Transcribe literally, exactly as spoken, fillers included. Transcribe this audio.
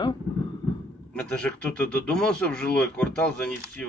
Это же кто-то додумался в жилой квартал занести.